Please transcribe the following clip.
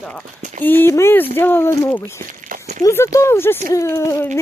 І ми зробили новий. Ну, зато вже не